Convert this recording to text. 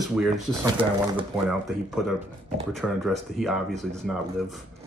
It's weird. It's just something I wanted to point out, that he put a return address that he obviously does not live.